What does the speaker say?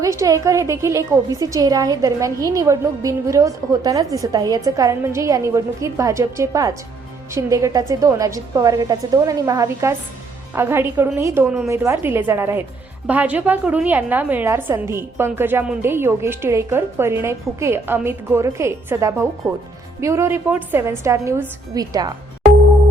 योगेश टिळेकर हे देखील एक ओबीसी चेहरा आहे. दरम्यान ही निवडणूक बिनविरोध होतानाच दिसत आहे. याचं कारण म्हणजे या निवडणुकीत भाजपचे 5, शिंदे गटाचे 2, अजित पवार गटाचे 2 आणि महाविकास आघाडीकडूनही 2 उमेदवार दिले जाणार आहेत. भाजपाकडून यांना मिळणार संधी: Pankaja Munde, Yogesh Tilekar, Parinay Phuke, Amit Gorkhe, Sadabhau Khot. Bureau report, 7 star news, Vita.